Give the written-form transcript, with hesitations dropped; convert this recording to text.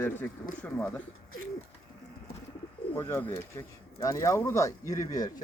Erkekti. Uçurmadık. Koca bir erkek. Yani yavru da iri bir erkek.